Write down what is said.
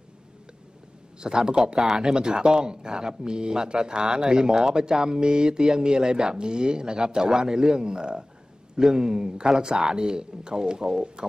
สถานประกอบการให้มันถูกต้องนะครับมี มาตรฐานอะไร มีหมอประจำมีเตียงมีอะไรแบบนี้นะครับ แต่ว่าในเรื่องค่ารักษานี่เขา